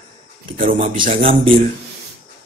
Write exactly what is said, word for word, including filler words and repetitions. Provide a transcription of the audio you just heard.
Kita rumah bisa ngambil.